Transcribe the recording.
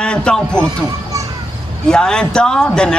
Un temps pour tout. Il y a un temps de